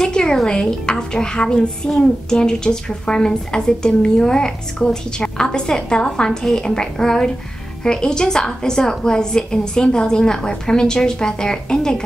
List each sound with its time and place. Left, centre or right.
0.0 s music: centre
0.5 s a child's voice: centre